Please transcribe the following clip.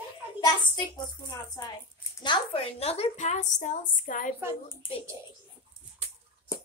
That stick was from outside. Now for another pastel sky blue big.